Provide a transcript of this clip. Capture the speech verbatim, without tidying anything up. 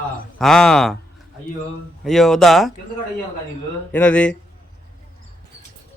ఆ. అయ్యో. అయ్యో, వద్దా? కింద కూడా వెయ్యాలి కానీ నీళ్ళు. ఏందది?